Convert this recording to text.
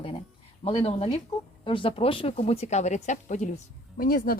Малинову налівку, тож запрошую, кому цікавий рецепт, поділюсь. Мені знадобиться.